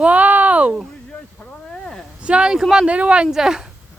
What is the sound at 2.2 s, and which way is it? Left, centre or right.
Speech, centre.